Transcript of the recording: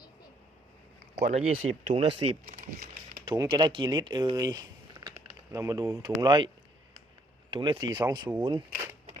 ขวดละ20ถุงละ10ถุงจะได้กี่ลิตรเอ่ย เรามาดูถุง100ถุงได้420